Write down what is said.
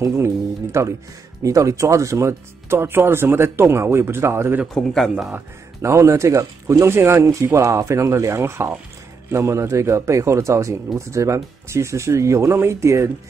空中你到底抓着什么抓着什么在动啊？我也不知道啊，这个叫空干吧。然后呢，这个滚动性刚刚已经提过了啊，非常的良好。那么呢，这个背后的造型如此这般，其实是有那么一点。